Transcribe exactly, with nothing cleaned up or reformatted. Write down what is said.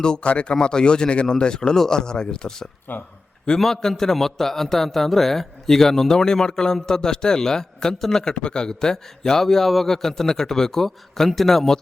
ಕಾರ್ಯಕ್ರಮ ಅಥವಾ ಯೋಜನೆಗೆ ನೋಂದಾಯಿಸಿಕೊಳ್ಳಲು ಅರ್ಹರಾಗಿರ್ತಾರೆ ಸರ್. ವಿಮಾ ಕಂತಿನ ಮೊತ್ತ ಅಂತ ಅಂತ ಅಂದ್ರೆ ಈಗ ನೋಂದಣಿ ಮಾಡ್ಕೊಳ್ಳೋಂಥದ್ದು ಅಷ್ಟೇ ಅಲ್ಲ, ಕಂತನ್ನ ಕಟ್ಟಬೇಕಾಗುತ್ತೆ. ಯಾವ ಯಾವಾಗ ಕಂತನ್ನ ಕಟ್ಟಬೇಕು, ಕಂತಿನ ಮೊತ್ತ.